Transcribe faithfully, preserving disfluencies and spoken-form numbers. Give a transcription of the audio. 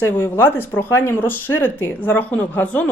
Місцевої влади з проханням розширити за рахунок газону.